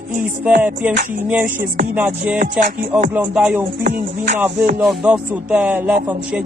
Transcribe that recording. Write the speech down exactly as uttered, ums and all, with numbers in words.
I swe pięści mięsie zgina, dzieciaki oglądają pingwina w lodowcu, telefon siedzi.